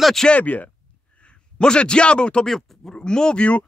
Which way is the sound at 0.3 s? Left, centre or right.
Left.